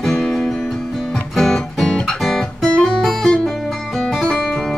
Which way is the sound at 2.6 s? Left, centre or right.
Centre.